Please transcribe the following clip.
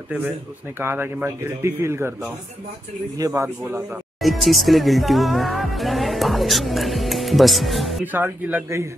हुए उसने कहा था कि मैं गिल्टी फील करता हूँ, ये बात बोला था। एक चीज के लिए गिल्टी हूँ मैं, बस। साल की लग गई है।